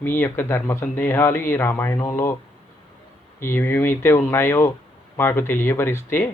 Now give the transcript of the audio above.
మీ యొక్క ధర్మ సందేహాలు ఈ రామాయణంలో ఏమేమైతే ఉన్నాయో మాకు తెలియపరిస్తే.